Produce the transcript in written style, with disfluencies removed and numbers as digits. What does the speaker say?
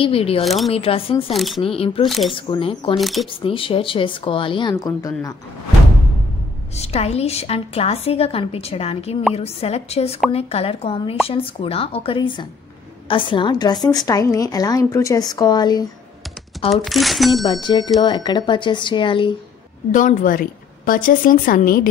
ఈ వీడియోలో మీ dressing సెన్స్ని improve చేసుకునే కొన్ని టిప్స్ని షేర్ చేసుకోవాలి అనుకుంటున్నా. స్టైలిష్ అండ్ క్లాసీగా కనిపించడానికి మీరు సెలెక్ట్ చేసుకునే కలర్ కాంబినేషన్స్ కూడా ఒక రీజన్. అసలు డ్రెస్సింగ్ స్టైల్ని ఎలా ఇంప్రూవ్ చేసుకోవాలి? అవుట్ఫిట్స్ని బడ్జెట్లో ఎక్కడ పర్చేస్ చేయాలి? Don't worry, purchase links అన్నీ.